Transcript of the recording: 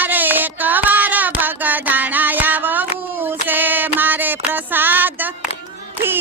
એક વાર બગદાણા આવવું છે. મારે પ્રસાદ થી.